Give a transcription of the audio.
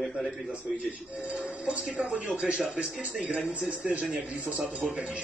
Jak najlepiej dla swoich dzieci. Polskie prawo nie określa bezpiecznej granicy stężenia glifosatu w organizmie.